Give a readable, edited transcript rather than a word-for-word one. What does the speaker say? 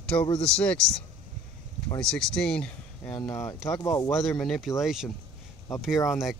October the 6th, 2016, and talk about weather manipulation. Up here on the